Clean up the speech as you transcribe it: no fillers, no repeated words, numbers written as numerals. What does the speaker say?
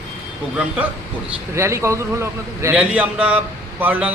প্রোগ্রামটা করেছে। র্যালি কতদূর হলো আপনাদের? র্যালি আমরা পারডাঙ্গা।